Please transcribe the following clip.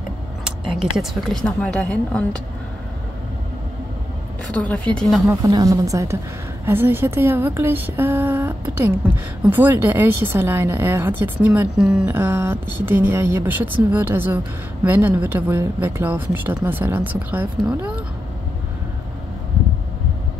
Er geht jetzt wirklich nochmal dahin und fotografiert ihn nochmal von der anderen Seite. Also ich hätte ja wirklich Bedenken. Obwohl, der Elch ist alleine. Er hat jetzt niemanden, den er hier beschützen wird. Also wenn, dann wird er wohl weglaufen, statt Marcel anzugreifen, oder?